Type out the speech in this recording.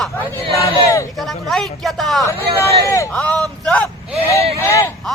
వికలాంగుల ఐక్యత. హమ్ సబ్.